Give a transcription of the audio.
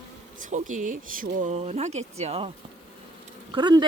속이 시원하겠죠. 그런데.